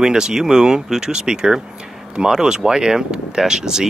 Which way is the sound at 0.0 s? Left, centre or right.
Right.